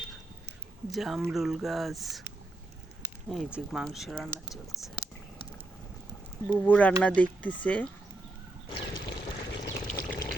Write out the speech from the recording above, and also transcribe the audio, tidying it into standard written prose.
জামরুল গাছ। এই যে মাংস রান্না চলছে, বুবু রান্না দেখতেছে।